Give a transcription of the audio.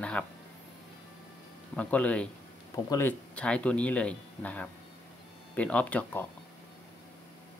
นะครับ มันก็เลยผมก็เลยใช้ตัวนี้เลยนะครับ เป็นออฟเจาะเกาะ